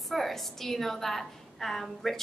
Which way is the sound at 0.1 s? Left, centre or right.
Centre.